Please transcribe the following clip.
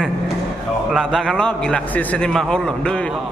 Ladak lo Galaxy Cinema Hall lo, dei.